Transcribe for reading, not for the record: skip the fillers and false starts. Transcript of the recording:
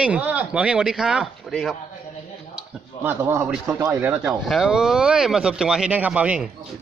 บ่าวเฮงสวัสดีครับ สวัสดีครับ มาต่อมาครับ สวัสดีโซจ้อยแล้วนะเจ้า เฮ้ย มาสบจังหวะเฮ็ดหยังครับบ่าวเฮง?